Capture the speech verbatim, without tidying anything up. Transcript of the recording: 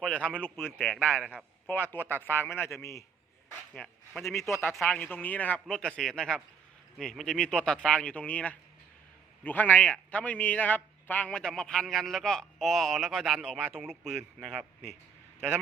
ก็จะทำให้ลูกปืนแตกได้นะครับ เพราะว่าตัวตัดฟางไม่น่าจะมี เนี่ยมันจะมีตัวตัดฟางอยู่ตรงนี้นะครับรถเกษตรนะครับ นี่มันจะมีตัวตัดฟางอยู่ตรงนี้นะ อยู่ข้างในอ่ะถ้าไม่มีนะครับ ฟางมันจะมาพันกันแล้วก็ออแล้วก็ดันออกมาตรงลูกปืนนะครับ นี่แต่ถ้า